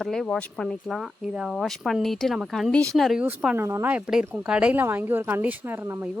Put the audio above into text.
Wash பண்ணிக்கலாம். இதை wash பண்ணிவிட்டு நம்ம கண்டிஷ்னர் யூஸ் பண்ணணும்னா எப்படி இருக்கும், கடையில் வாங்கி ஒரு கண்டிஷ்னர் நம்ம யூஸ்.